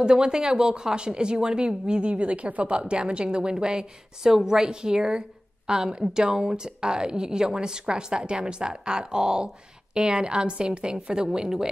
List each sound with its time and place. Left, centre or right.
0.0 s a woman's voice: right